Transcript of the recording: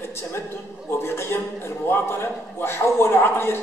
التمدن وبقيم المواطنة، وحول عقلية.